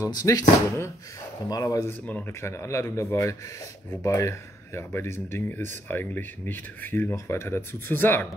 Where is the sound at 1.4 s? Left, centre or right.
Left.